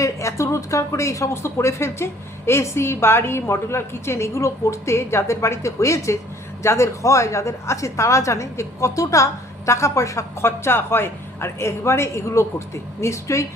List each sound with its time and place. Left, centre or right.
0.0 s a woman's voice: left
10.4 s a woman's voice: left